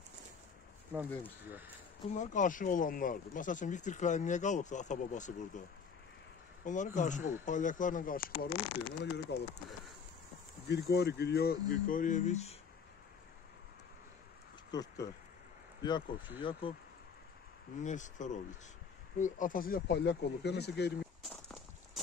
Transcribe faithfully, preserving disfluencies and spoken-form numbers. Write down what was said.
Mən deyim sizə. Bunlar qarışıq olanlardır. Məsəl üçün Viktor Klein niyə qalıbdı ata-babası burada? Onların qarışıq olub. Polyaklarla qarışıqları olub deyən, ona görə qalıbdılar. Grigori Grigoriyeviç qırx dörddə. Yakov, Yakov Nestoroviç. Bu atası ya polyak olub, ya nəsə qeyri.